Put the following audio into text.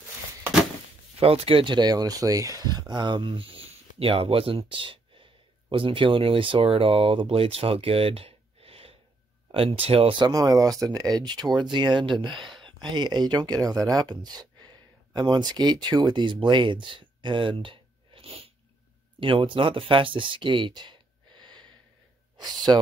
Felt good today, honestly. Yeah, I wasn't feeling really sore at all. The blades felt good until somehow I lost an edge towards the end, and I don't get how that happens. I'm on skate 2 with these blades, and you know, it's not the fastest skate. So